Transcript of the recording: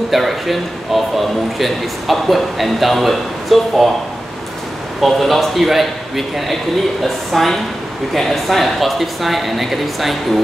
Direction of motion is upward and downward. So for velocity, right, we can actually assign a positive sign and negative sign to